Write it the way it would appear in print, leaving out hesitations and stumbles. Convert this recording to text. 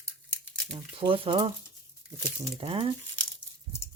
그냥 부어서 넣겠습니다.